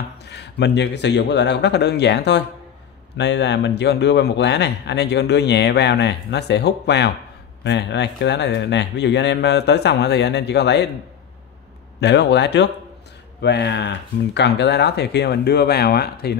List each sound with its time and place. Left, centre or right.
0.2 s a man's voice: left
12.0 s a man's voice: left